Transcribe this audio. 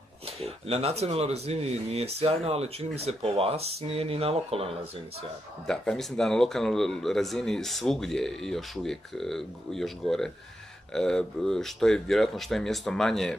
Na nacionalnoj razini nije sjajno, ali čini mi se po vas nije ni na lokalnoj razini sjajno. Da, pa mislim da na lokalnoj razini svugdje još uvijek još gore. Što je vjerojatno što je mjesto manje,